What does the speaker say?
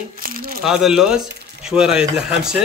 هذا اللوز شوي رايد له حمسه.